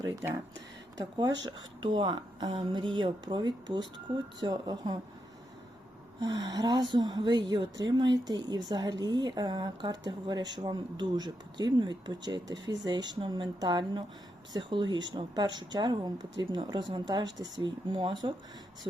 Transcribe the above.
Пройде. Також, хто мріяв про відпустку, цього разу ви її отримаєте, і взагалі карти говорять, що вам дуже потрібно відпочити фізично, ментально, психологічно. В першу чергу вам потрібно розвантажити свій мозок,